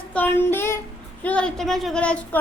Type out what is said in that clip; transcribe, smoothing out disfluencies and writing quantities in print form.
వేసుకోండి, షుగర్ ఇష్టమే షుగర్ వేసుకోండి.